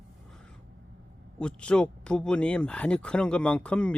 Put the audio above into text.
우쪽 부분이 많이 크는 것만큼.